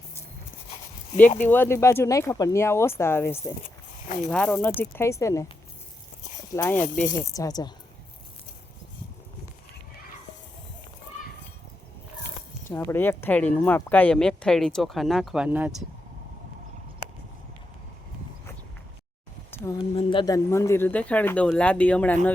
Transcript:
બે દી ઓલી બાજુ નાખ્યા પણ ત્યાં ઓછા આવે છે. અહીં વારો નજીક થાય છે ને એટલે અહીંયા જ બેસે ઝાઝા. જો આપણે એક થાળીનું માપ કાયમ એક થાળી ચોખા નાખવાના જ. જો હનુમાન દાદાનું મંદિર દેખાડી દઉં. લાદી હમણાં નવી.